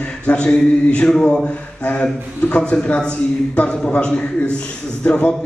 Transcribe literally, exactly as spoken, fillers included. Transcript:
znaczy źródło koncentracji bardzo poważnych zdrowotnych.